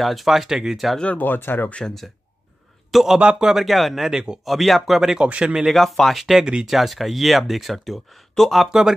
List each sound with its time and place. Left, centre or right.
0.0 s speech: centre
1.2 s speech: left
2.9 s a man's voice: centre
3.2 s a man's voice: right
3.6 s speech: centre
4.1 s a man's voice: centre
4.5 s speech: centre
5.2 s a man's voice: right
5.7 s speech: centre
6.1 s speech: centre